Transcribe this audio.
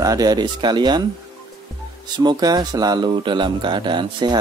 Adik-adik sekalian? Semoga selalu dalam keadaan sehat.